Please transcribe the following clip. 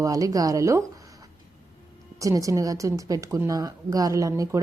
గారెలు చిన్న చిన్నగా తుంచి పెట్టుకున్న గారెలన్నీ కూడా.